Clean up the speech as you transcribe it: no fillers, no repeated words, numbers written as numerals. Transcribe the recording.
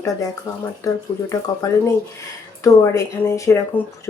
দেখো, আমার তো আর পুজোটা কপালে নেই, তো আর এখানে সেরকম পুজো।